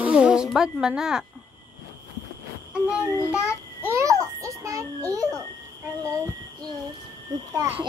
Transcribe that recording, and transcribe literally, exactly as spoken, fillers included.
Juice, bad man na. And then that ew, it's not ew. And then juice. That.